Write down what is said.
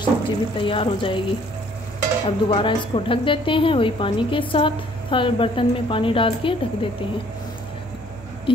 सब्जी भी तैयार हो जाएगी। अब दोबारा इसको ढक देते हैं, वही पानी के साथ, हर बर्तन में पानी डाल के ढक देते हैं।